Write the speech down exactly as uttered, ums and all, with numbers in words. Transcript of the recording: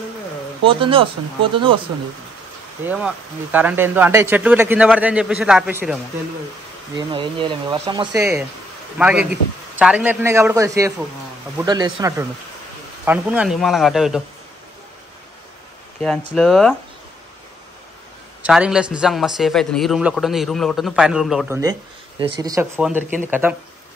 పోతుంది వస్తుంది, పోతుంది వస్తుంది. ఏమో ఈ కరెంట్ ఏందో, అంటే చెట్లు ఇట్లా కింద పడతాయని చెప్పేసి ఇట్లా ఆపేసిరేమో. ఏమో ఏం చేయలేము. వర్షం వస్తే మనకి ఛార్జింగ్ లైట్ ఉన్నాయి కాబట్టి కొంచెం సేఫ్. బుడ్డోళ్ళు వేస్తున్నట్టుండు, పండుకున్నా నిమ్మలంగా అటో ఇటు. అంచులు ఛార్జింగ్ లైట్స్ నిజంగా మస్తు సేఫ్ అవుతుంది. ఈ రూమ్లో ఒకటి ఉంది, ఈ రూమ్లో ఒకటి ఉంది, పైన రూమ్లో ఒకటి ఉంది. శిరీషకు ఫోన్ దొరికింది కథం.